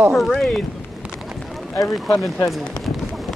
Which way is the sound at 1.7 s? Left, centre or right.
Left.